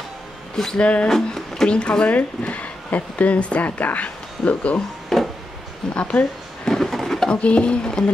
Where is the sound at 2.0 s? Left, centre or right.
Left.